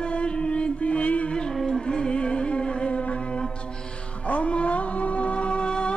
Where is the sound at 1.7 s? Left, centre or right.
Centre.